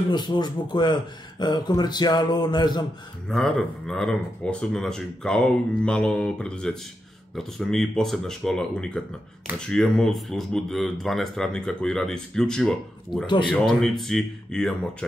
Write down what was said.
Službu koja, komercijalu, ne znam. Naravno, naravno, posebno, znači, kao malo preduzeće. Zato smo mi posebna škola, unikatna. Znači, imamo službu 12 radnika koji radi isključivo u radionici, imamo